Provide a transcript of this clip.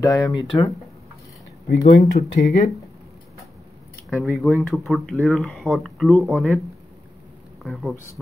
Diameter. We're going to take it and we're going to put little hot glue on it. I hope it's